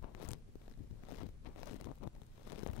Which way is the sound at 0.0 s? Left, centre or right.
Left.